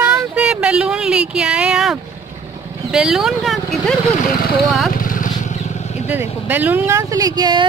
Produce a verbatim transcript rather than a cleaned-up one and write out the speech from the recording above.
कहाँ से बैलून लेके आए आप? बैलून कहाँ, इधर को देखो आप, इधर देखो, बैलून कहाँ से लेके आए?